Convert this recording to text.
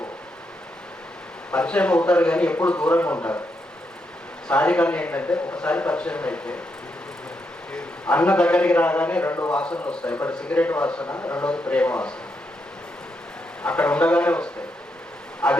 పరిచయం అవుతారు కానీ ఎప్పుడు దూరంగా ఉంటారు. సారికన్న ఏంటంటే ఒకసారి పరిచయం అయితే అన్న దగ్గరికి రాగానే రెండు వాసనలు వస్తాయి. ఒకటి సిగరెట్ వాసన, రెండోది ప్రేమ వాసన. అక్కడ ఉండగానే వస్తాయి. అది.